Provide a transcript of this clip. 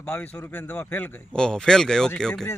2200 રૂપિયાની દવા ફેલ ગઈ. ઓહો, ફેલ ગઈ. ઓકે.